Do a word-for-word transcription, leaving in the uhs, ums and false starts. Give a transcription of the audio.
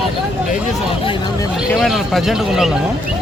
దయచేసి అంటే మేము ముఖ్యమైన ప్రజెంట్గా ఉన్న వాళ్ళము.